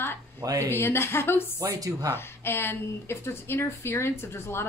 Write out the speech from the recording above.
to be in the house. Way too hot. And if there's interference, if there's a lot